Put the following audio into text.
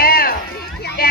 ว